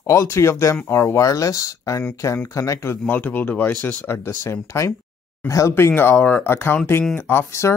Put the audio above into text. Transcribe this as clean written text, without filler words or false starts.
All three of them are wireless and can connect with multiple devices at the same time. I'm helping our accounting officer.